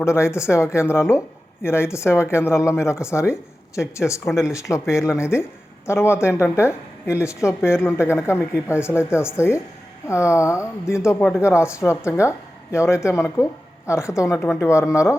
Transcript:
ఇప్పుడు రైతు సేవా కేంద్రాలు, ఈ రైతు సేవా కేంద్రాల్లో మీరు ఒకసారి చెక్ చేసుకోండి లిస్టులో పేర్లు అనేది. తర్వాత ఏంటంటే ఈ లిస్టులో పేర్లు ఉంటే కనుక మీకు ఈ పైసలు అయితే వస్తాయి. దీంతో పాటుగా రాష్ట్ర వ్యాప్తంగా ఎవరైతే మనకు అర్హత ఉన్నటువంటి వారు ఉన్నారో.